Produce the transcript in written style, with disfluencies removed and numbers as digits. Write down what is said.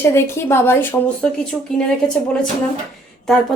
এসে দেখি বাবাই সমস্ত কিছু কিনে রেখেছে বলেছিলাম। তারপর।